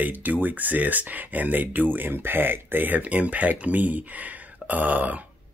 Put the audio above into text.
They do exist and they do impact. They have impacted me.